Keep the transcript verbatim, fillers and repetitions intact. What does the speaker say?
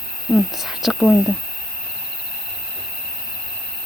응, 살짝 보인다.